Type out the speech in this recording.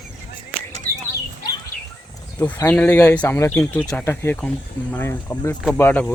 তো finally guys আমরা কিন্তু চাটা খেয়ে কমপ্লিট করাটা।